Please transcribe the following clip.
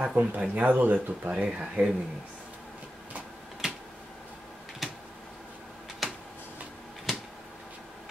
Acompañado de tu pareja, Géminis.